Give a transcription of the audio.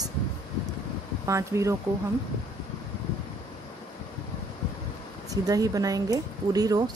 पांचवी रो को हम सीधा ही बनाएंगे, पूरी रो।